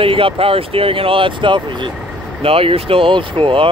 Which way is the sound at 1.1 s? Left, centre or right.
Right.